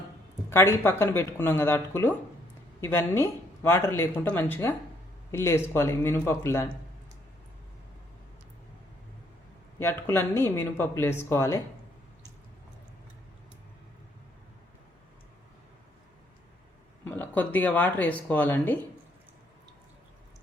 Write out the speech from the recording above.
కడిగి పక్కన పెట్టుకున్నాం కదా అటుకులు, ఇవన్నీ వాటర్ లేకుండా మంచిగా ఇల్లు వేసుకోవాలి. మినపప్పులు దాన్ని ఈ అటుకులన్నీ మినపప్పులు వేసుకోవాలి. మళ్ళీ కొద్దిగా వాటర్ వేసుకోవాలండి.